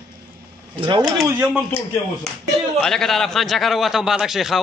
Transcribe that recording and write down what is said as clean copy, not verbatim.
راولي اوس یم هم ټول کې اوس. هلکه د عرب خان چکر ووتم، بالک شي.